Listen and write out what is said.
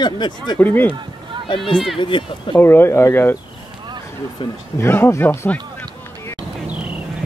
I missed it. What do you mean? I missed the video. Oh, really? Oh, I got it. We're finished. Yeah, that was awesome.